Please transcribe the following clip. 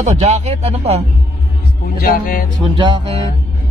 Ito, jacket, ano pa? Spoon jacket. Spoon jacket.